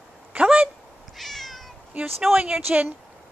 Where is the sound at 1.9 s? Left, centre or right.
Right.